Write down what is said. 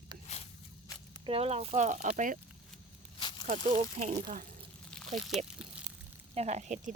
แล้วเราก็เอาไป เข้าตู้อบแห้งค่ะ ค่อยเก็บ นะคะเห็ดที่